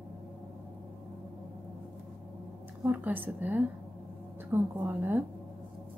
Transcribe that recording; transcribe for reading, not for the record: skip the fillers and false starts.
Orqasida tugun qilib olib.